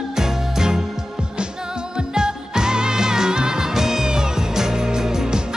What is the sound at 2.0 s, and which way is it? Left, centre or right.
Music, right.